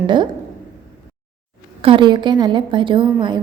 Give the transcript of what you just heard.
കറിയൊക്കെ നല്ല പരുവമായി.